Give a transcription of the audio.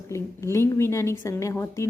લિંગ વિનાની સંજ્ઞા હોતી.